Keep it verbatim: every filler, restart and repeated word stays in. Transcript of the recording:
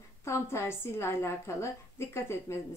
Tam tersiyle alakalı dikkat etmeniz.